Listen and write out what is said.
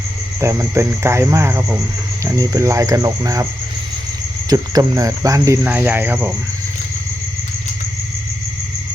แต่มันเป็นไกลมากครับผม อันนี้เป็นลายกระหนกนะครับ จุดกำเนิดบ้านดินนาใหญ่ครับผม